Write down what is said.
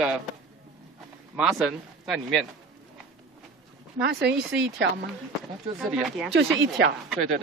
麻绳在里面。麻绳一丝一条吗？就是这里啊，就是一条。对对对。